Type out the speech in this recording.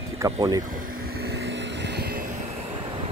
Du Capo Negro.